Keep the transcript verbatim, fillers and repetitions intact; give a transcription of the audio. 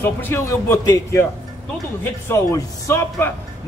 Só por isso que eu, eu botei aqui, ó, todo o Repsol hoje, só pra